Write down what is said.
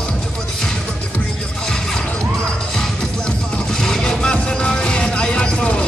We get Masanari and Ayato.